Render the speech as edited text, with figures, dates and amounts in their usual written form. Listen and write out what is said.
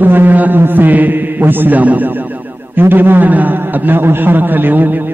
Haya mfe Waislamu. Yo nde maana abnaul haraka leo.